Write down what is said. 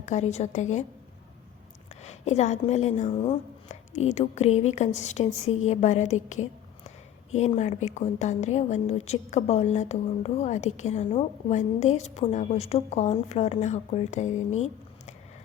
ತರಕಾರಿ ಜೊತೆಗೆ. ಇದಾದಮೇಲೆ ನಾವು ಇದು ಗ್ರೇವಿ ಕನ್ಸಿಸ್ಟೆನ್ಸಿಗೆ ಬರೋದಕ್ಕೆ ಏನು ಮಾಡಬೇಕು ಅಂತ ಅಂದರೆ, ಒಂದು ಚಿಕ್ಕ ಬೌಲ್ನ ತೊಗೊಂಡು ಅದಕ್ಕೆ ನಾನು ಒಂದೇ ಸ್ಪೂನ್ ಆಗೋಷ್ಟು ಕಾರ್ನ್ಫ್ಲೋರ್ನ ಹಾಕ್ಕೊಳ್ತಾ ಇದ್ದೀನಿ.